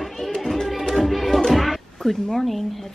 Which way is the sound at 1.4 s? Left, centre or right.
Centre.